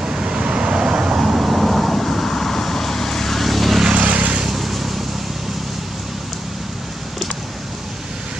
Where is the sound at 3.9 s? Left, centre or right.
Right.